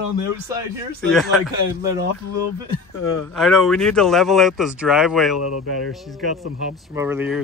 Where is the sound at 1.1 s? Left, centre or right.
Centre.